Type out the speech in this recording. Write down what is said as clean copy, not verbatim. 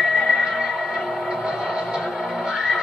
(no speech)